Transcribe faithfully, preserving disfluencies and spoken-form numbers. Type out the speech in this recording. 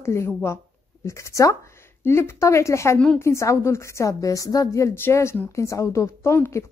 اللي هو الكفتة، اللي بطبيعة الحال ممكن تعوضوا الكفتة بصدر ديال الدجاج، ممكن تعوضوه بالطون. كيبقى.